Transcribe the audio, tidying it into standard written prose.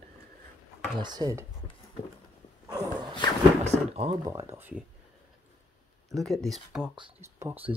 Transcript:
As I said, I'll buy it off you. Look at this box. This box is